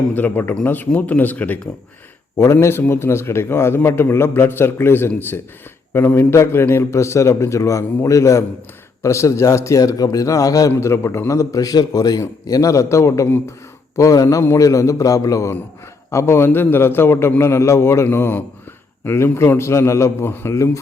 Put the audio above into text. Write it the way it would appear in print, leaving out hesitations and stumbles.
முத்திரை போட்டோம்னா ஸ்மூத்னஸ் கிடைக்கும், உடனே ஸ்மூத்னஸ் கிடைக்கும். அது மட்டும் இல்லை, பிளட் சர்க்குலேஷன்ஸு. இப்போ நம்ம இன்ட்ராக்ரேனியல் ப்ரெஷர் அப்படின்னு சொல்லுவாங்க. மூளையில் ப்ரெஷர் ஜாஸ்தியாக இருக்குது அப்படின்னா ஆகாய முத்திரை போட்டோம்னா அந்த ப்ரெஷர் குறையும். ஏன்னா ரத்த ஓட்டம் போகலைன்னா மூளையில் வந்து ப்ராப்ளம் வரும். அப்போ வந்து இந்த ரத்த ஓட்டம்லாம் நல்லா ஓடணும், லிம்ஃப் நோட்ஸ்லாம் நல்லா லிம்ஃப்.